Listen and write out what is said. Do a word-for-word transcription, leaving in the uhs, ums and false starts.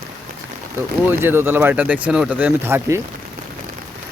তো ওই যে দোতলা বাড়িটা দেখছেন, ওটাতে আমি থাকি।